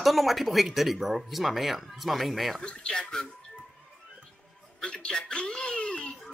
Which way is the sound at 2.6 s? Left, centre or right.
Left.